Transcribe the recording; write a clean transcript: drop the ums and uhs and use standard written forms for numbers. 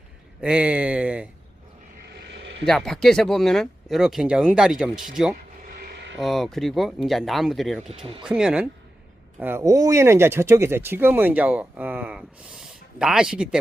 예, 이제 밖에서 보면은 이렇게 이제 응달이 좀 지죠. 그리고 이제 나무들이 이렇게 좀 크면은 오후에는 이제 저쪽에서, 지금은 이제 낮이기 때문에.